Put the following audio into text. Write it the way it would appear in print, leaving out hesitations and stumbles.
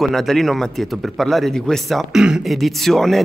Con Natalino Mattietto per parlare di questa edizione.